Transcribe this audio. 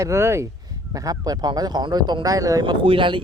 เลยนะครับ เปิดผ่อนกับเจ้าของโดยตรงได้เลยมาคุยรายละ